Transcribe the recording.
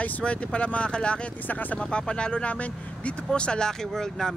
Ay, swerte pala mga kalaki at isa ka sa mapapanalo namin dito po sa Lucky World namin.